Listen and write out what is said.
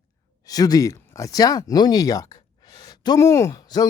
Сюди, а ця ну ніяк. Тому